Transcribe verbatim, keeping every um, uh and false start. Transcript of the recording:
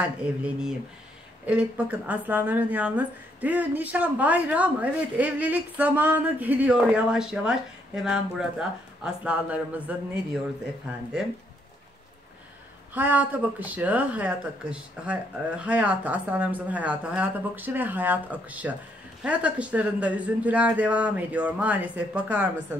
Evleneyim. Evet bakın aslanların yalnız düğün, nişan, bayram, evet evlilik zamanı geliyor yavaş yavaş. Hemen burada aslanlarımızın ne diyoruz efendim? Hayata bakışı, hayat akış, hay, hayata, aslanlarımızın hayatı, hayata bakışı ve hayat akışı. Hayat akışlarında üzüntüler devam ediyor maalesef, bakar mısın?